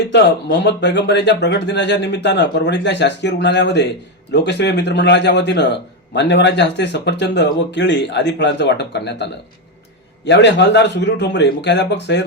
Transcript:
निमित्त मोहम्मद पैगंबर यांच्या प्रगट दिनाच्या निमित्तानं परभणीतल्या शासकीय रुग्णालयामध्ये लोकश्रेय मित्रमंडळाच्या वतीनं मान्यवरांच्या हस्ते सफरचंद व केळी आदी फळांचं वाटप करण्यात आलं. यावेळी हवालदार सुग्रीव ठोंबरे, मुख्याध्यापक सय्यद.